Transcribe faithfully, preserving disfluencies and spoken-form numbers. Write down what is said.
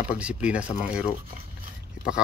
Pagdisiplina sa mga iro. Ipaka.